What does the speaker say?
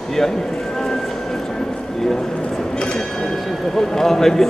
Yeah. Yeah. I've been